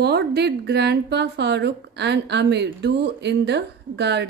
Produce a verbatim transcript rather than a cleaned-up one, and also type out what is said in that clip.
What did Grandpa Farooq and Amir do in the garden?